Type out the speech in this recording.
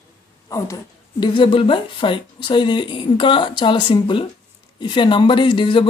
అవుతుంది, divisible by 5. So ఇది ఇంకా చాలా simple. If a number is divisible